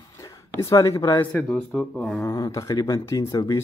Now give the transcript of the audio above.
इस वाले की प्राइस है दोस्तों तकरीबन 320।